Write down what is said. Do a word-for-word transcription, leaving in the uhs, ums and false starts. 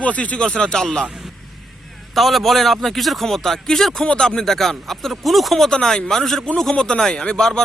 সৃষ্টি করছেন হচ্ছে আল্লাহ। তাহলে বলেন আপনার কিসের ক্ষমতা? কিসের ক্ষমতা আপনি দেখান? আপনার কোনো ক্ষমতা নাই, মানুষের কোনো ক্ষমতা নাই। আমি বারবার।